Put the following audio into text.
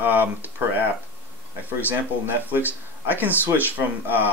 per app. Like for example, Netflix, I can switch from